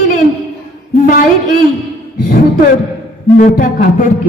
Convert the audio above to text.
দিলেন মায়ের এই সুতোর মোটা কাপড়কে।